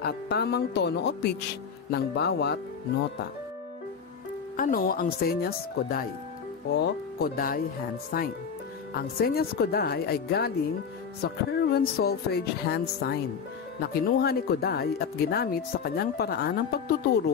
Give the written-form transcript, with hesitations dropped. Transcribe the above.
At tamang tono o pitch ng bawat nota. Ano ang senyas Kodály o Kodály hand sign? Ang senyas Kodály ay galing sa Kirwan Solfege hand sign na kinuha ni Kodály at ginamit sa kanyang paraan ng pagtuturo.